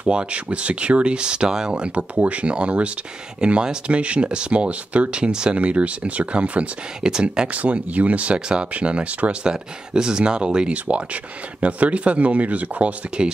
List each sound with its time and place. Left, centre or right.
0.0 s speech: right
2.1 s speech: right
5.2 s speech: right
7.0 s speech: centre
7.5 s speech: right
11.6 s speech: right